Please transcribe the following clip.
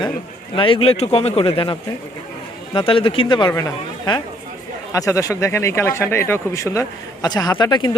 না, এগুলো একটু কমে করে দেন আপনি, না তাহলে তো কিনতে পারবে না। হ্যাঁ, আচ্ছা দর্শক দেখেন এই কালেকশনটা, এটাও খুবই সুন্দর। আচ্ছা, হাতাটা কিন্তু।